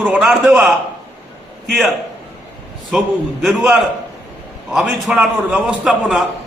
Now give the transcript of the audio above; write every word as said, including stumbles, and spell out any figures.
Order দেওয়া কি সবু গেরুয়ার আবির ছড়ানোর ব্যবস্থাপনা।